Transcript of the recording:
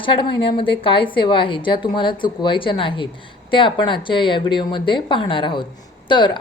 आषाढ महिन्यामध्ये काय सेवा आहे ज्या तुम्हाला चुकवायच्या नाहीत ते आपण आजच्या या व्हिडिओमध्ये पाहणार आहोत. तर.